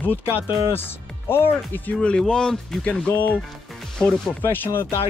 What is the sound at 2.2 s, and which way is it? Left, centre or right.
Speech, centre.